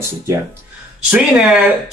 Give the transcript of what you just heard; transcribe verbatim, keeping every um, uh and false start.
时间。所以呢。